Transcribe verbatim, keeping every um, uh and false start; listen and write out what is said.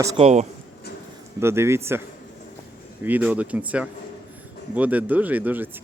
Обов'язково додивіться відео до кінця. Буде дуже і дуже цікаво.